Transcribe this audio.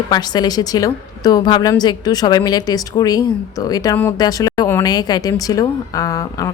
Parcel এসেছিল, তো ভাবলাম যে একটু সবাই মিলে টেস্ট করি। তো এটার মধ্যে আসলে অনেক আইটেম ছিল। আমার।